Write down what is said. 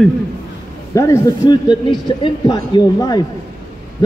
That is the truth that needs to impact your life.